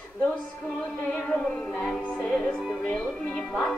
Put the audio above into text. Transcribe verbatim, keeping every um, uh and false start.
Those school day romances thrilled me, but